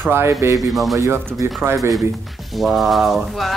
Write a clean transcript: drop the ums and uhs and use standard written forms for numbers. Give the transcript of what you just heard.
Cry baby, Mama. You have to be a crybaby. Wow. Wow.